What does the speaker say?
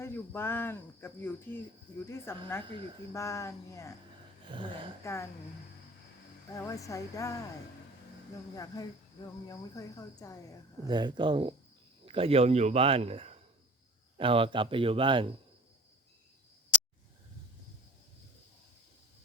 ถ้าอยู่บ้านกับอยู่ที่สำนักกับอยู่ที่บ้านเนี่ย เหมือนกัน แปลว่าใช้ได้ โยมอยากให้โยมยังไม่ค่อยเข้าใจอะค่ะ แต่ก็โยมอยู่บ้าน เอากลับไปอยู่บ้าน